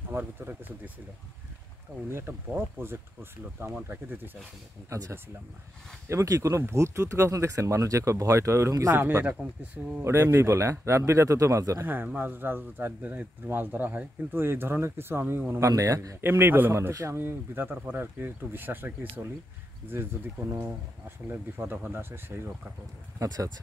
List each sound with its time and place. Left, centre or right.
0.1 s speech: right
2.0 s speech: right
4.8 s speech: right
9.4 s speech: centre
10.0 s speech: right
11.8 s speech: right
15.5 s speech: right
16.2 s speech: right
21.3 s speech: right
23.1 s speech: right